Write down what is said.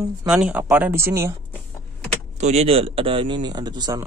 Nah nih aparnya di sini ya. Tuh dia ada ini nih, ada tulisan.